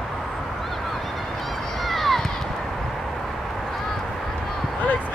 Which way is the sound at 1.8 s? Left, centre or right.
Centre.